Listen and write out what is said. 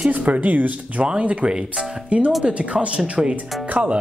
It is produced drying the grapes in order to concentrate color.